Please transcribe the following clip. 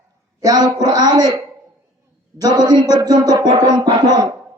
এই আল কোরআনে যতদিন পর্যন্ত পঠন পাঠন।